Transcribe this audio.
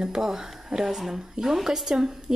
По разным емкостям.